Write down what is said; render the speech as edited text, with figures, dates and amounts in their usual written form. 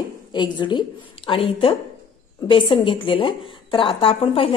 एक जुडी, आणि इथं बेसन घेतलेलं आहे. तर आता आपण पहिल्यांदा